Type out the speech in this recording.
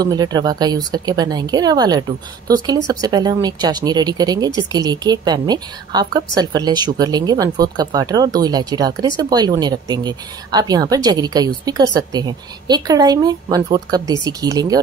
Millet रवा का use करके बनाएंगे रवा लड्डू। तो उसके लिए सबसे पहले हम एक चाशनी रेडी करेंगे, जिसके लिए कि एक पैन में half cup sulphurless sugar लेंगे, 1/4 कप वाटर और 2 इलायची डालकर इसे बॉईल होने रख देंगे। आप यहाँ पर जगरी का यूज भी कर सकते हैं। एक कढ़ाई में 1/4 कप देसी घी लेंगे और